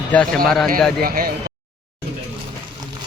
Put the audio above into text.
જશે મારા અંદાજે.